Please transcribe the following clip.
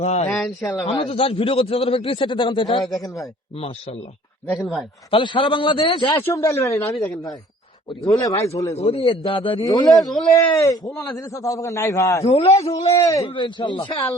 ভাই। হ্যাঁ, ইনশাআল্লাহ ভাই। আমরা তো জাস্ট ভিডিও করতে, তাদের ফ্যাক্টরি সেটে দেখেন তো এটা। হ্যাঁ, দেখেন ভাই। মাশাআল্লাহ। দেখেন ভাই। তাহলে সারা বাংলাদেশ cash on delivery. নাভি দেখেন ভাই, ঝোলে ভাই, ঝোলে ঝোলে। ওরে দাদা রে, ঝোলে ঝোলে। ঝোলা না জিনিস তাহলে নাই ভাই। ঝোলে ঝোলে। ঝুলবে ইনশাআল্লাহ। ইনশাআল্লাহ।